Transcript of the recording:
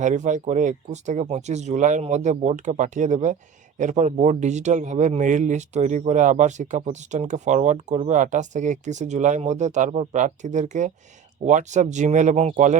Verify করে 21 থেকে 25 জুলাইয়ের মধ্যে বোর্ডকে পাঠিয়ে দেবে। এরপর বোর্ড ডিজিটালভাবে মেরিট লিস্ট তৈরি করে আবার শিক্ষা প্রতিষ্ঠানকে ফরওয়ার্ড করবে 28 থেকে 31শে জুলাইয়ের মধ্যে। তারপর প্রার্থীদেরকে হোয়াটসঅ্যাপ, জিমেল এবং কলের।